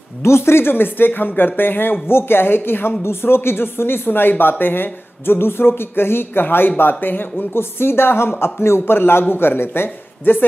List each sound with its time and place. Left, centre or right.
0.2 s speech: left